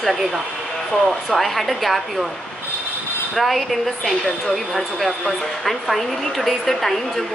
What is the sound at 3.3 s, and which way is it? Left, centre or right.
A woman's voice, centre.